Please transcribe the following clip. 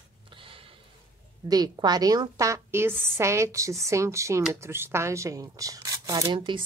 De 47 centímetros, tá, gente? 47.